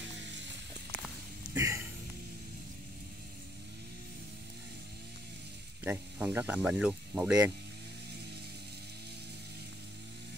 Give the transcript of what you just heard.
Đây, phân rất là mịn luôn, màu đen.